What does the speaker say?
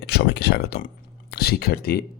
সবাইকে স্বাগতম। শিক্ষার্থী,